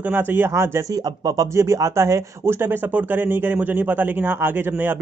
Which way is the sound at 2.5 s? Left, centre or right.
Right.